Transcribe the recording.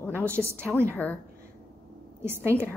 And I was just telling her, just thanking her.